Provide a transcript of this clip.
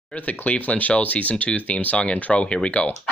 Here's the Cleveland Show Season 2 theme song intro. Here we go.